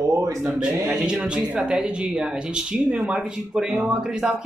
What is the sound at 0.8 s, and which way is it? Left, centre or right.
Speech, centre.